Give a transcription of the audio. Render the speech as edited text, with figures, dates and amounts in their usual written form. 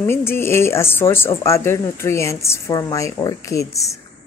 DA as source of other nutrients for my orchids.